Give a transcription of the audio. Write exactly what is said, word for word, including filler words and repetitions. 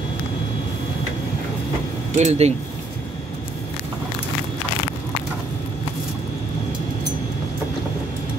Welding.